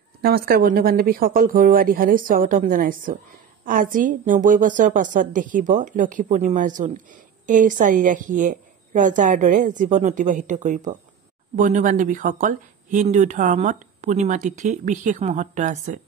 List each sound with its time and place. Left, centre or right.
0.2 s a woman's voice: right